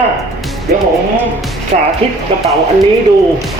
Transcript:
เดี๋ยวผมสาธิตกระเป๋าอันนี้ดู